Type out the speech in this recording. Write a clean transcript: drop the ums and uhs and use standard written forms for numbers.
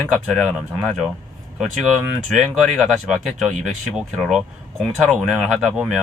기름값 절약은 엄청나죠. 그리고 지금 주행거리가 다시 바뀌었죠. 215km로 공차로 운행을 하다 보면.